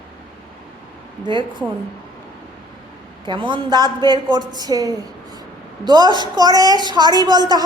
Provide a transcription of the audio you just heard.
দেখুন কেমন দাঁত বের করছে। দোষ করে সরি বলতে।